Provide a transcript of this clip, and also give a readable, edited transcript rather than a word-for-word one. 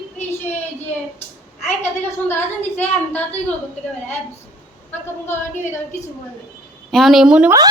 এই যে আরেকটা থেকে সন্ধ্যা আজান দিছে, আমি তাড়াতাড়ি করে করতে গেলে পাঙ্কা পুঙ্কা নিয়ে কিছু মনে নেই। এখন এমন।